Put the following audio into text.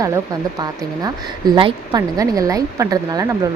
அளவுக்கு வந்து பார்த்தீங்கன்னா லைக் பண்ணுங்கள். நீங்கள் லைக் பண்ணுறதுனால நம்மளோட